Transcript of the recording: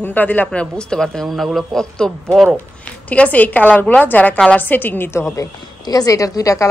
ঘুমটা দিলে আপনারা বুঝতে পারতেন ওড়নাগুলো কত বড়, ঠিক আছে। এই কালারগুলো যারা কালার সেটিং নিতে হবে, ঠিক আছে। এটার দুইটা কালার।